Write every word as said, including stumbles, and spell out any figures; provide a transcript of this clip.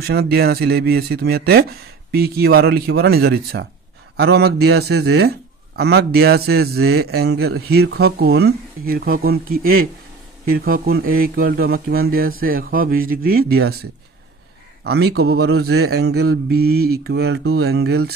কুৱেশ্যনত দিয়া নাছিল A B A C, তুমি ইয়াতে পি কিউ আৰো লিখিব পাৰা, নিজৰ ইচ্ছা। আৰু আমাক দিয়া আছে যে আমাক দিয়া আছে যে এংগেল শীৰ্ষ কোণ শীৰ্ষ কোণ কি এ, শীৰ্ষ কোণ এ ইকুৱেল টু আমাক কিমান দিয়া আছে? এশ বিছ ডিগ্ৰী দিয়া আছে। আমি ক'ব পাৰোঁ যে angle B equal to angle.